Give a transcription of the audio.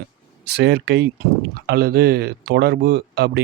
சேர்க்கை அல்லது தொடர்பு.